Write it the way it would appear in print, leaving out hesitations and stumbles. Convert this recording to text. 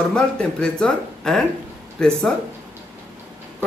Normal temperature and pressure.